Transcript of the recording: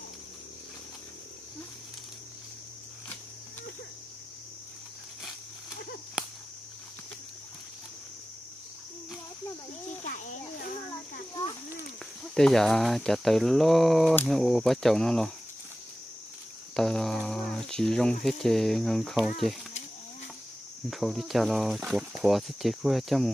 Tej yam cov taws loj nyob ua pob caus no los taws chỉ rong thế chế ngừng khẩu chế khẩu đi chả là chuột khóa thế chế của cho mù.